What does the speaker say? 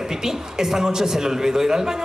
Pipí. Esta noche se le olvidó ir al baño.